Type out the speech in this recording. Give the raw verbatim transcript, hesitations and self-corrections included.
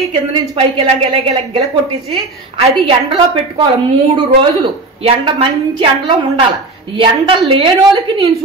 కింద నుంచి పైకి ఎలాగ ఎలాగ గిల కొట్టేసి అది ఎండలో పెట్టుకోవాలి. మూడు రోజులు ఎండ, మంచి ఎండలో ఉండాలి. ఎండ లేనోళ్ళకి నేను.